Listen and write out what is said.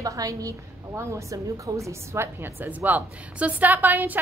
Behind me, along with some new cozy sweatpants as well. So stop by and check.